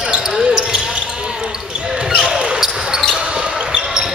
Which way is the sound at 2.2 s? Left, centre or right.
Centre.